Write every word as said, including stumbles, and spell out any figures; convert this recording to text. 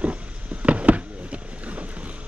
Yeah.